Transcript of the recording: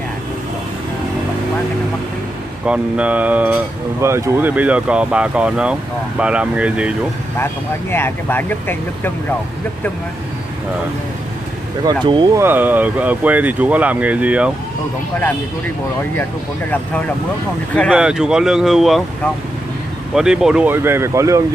Nhà tôi còn bệnh quá cái nó mất tiếng. Còn vợ chú thì bây giờ có bà còn không? Còn. Bà làm nghề gì chú? Bà cũng ở nhà, cái bà nhức tay nhức chân rồi, nhức chân á. À. Thế còn chú ở quê thì chú có làm nghề gì không? Tôi cũng có làm gì, tôi đi bộ đội giờ tôi cũng đi làm thơ làm mướn không. Thế bây giờ chú có lương hưu không? Không. Có đi bộ đội về phải có lương.